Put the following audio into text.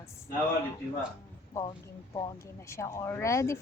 Poging-pogi na siya already.